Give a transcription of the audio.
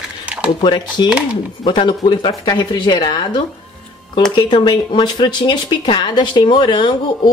Vou pôr aqui, botar no cooler para ficar refrigerado. Coloquei também umas frutinhas picadas, tem morango,